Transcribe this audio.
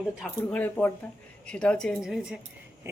আমাদের ঠাকুর ঘরের পর্দা সেটাও চেঞ্জ হয়েছে।